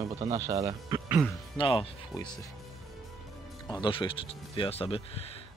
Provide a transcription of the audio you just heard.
Bo to nasze, ale no, chuj syf. O, doszły jeszcze dwie osoby.